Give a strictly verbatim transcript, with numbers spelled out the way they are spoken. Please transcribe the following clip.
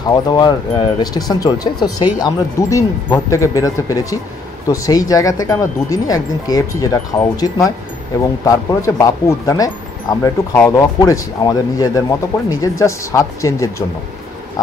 খাওয়া দাওয়ার রেস্ট্রিকশান চলছে, তো সেই আমরা দুদিন ঘর থেকে বেরোতে পেরেছি। তো সেই জায়গা থেকে আমরা দুদিনই, একদিন কেএফসি যেটা খাওয়া উচিত নয়, এবং তারপর হচ্ছে বাপু উদ্যানে আমরা একটু খাওয়া দাওয়া করেছি আমাদের নিজেদের মতো করে, নিজের জাস্ট স্বাদ চেঞ্জের জন্য।